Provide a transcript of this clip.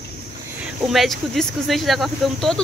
O médico disse que os dentes dela tá ficando todo